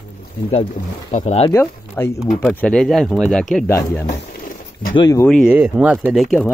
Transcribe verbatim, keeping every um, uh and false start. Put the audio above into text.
इनका पकड़ा दो और ऊपर चले जाए, हुआ जाके डालिया में दो ही बोरी है, वहाँ से लेके वहाँ।